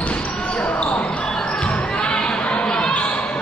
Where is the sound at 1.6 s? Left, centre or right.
Left.